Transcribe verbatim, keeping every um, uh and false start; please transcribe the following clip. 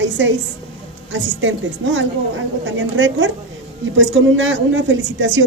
Y seis asistentes, ¿no? Algo, algo también récord, y pues con una, una felicitación.